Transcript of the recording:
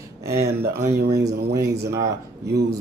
And the onion rings and the wings, and I use